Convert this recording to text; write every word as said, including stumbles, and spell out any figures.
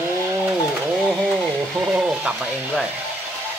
โอ้โห กลับมาเองด้วย